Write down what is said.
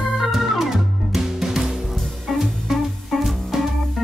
(no speech)